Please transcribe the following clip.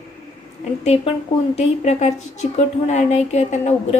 आणि ते पण कोणत्याही प्रकारची चिकट होणार नाही किंवा त्यांना उग्र.